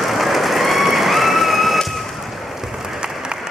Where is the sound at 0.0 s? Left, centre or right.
Centre.